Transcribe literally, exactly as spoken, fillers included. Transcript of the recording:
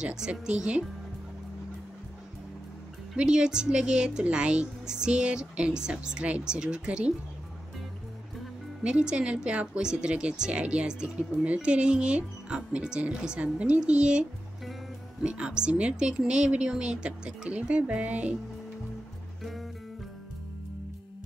रख सकती हैं। वीडियो अच्छी लगे तो like, share and subscribe ज़रूर करें। मेरे चैनल पे आपको इसी तरह के अच्छे आइडियाज़ देखने को मिलते रहेंगे। आप मेरे चैनल के साथ बने रहिए। मैं आपसे मिलती हूँ एक नए वीडियो में, तब तक के लिए बाय बाय।